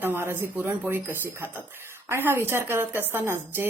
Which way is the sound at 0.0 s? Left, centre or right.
Right.